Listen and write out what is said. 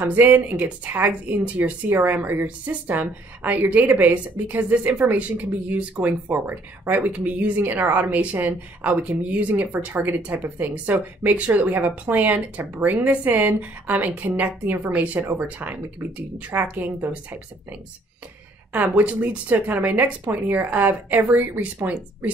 Comes in and gets tagged into your CRM or your system, your database, because this information can be used going forward, right? We can be using it in our automation. We can be using it for targeted type of things. So make sure that we have a plan to bring this in and connect the information over time. We could be doing tracking, those types of things. Which leads to kind of my next point here of every response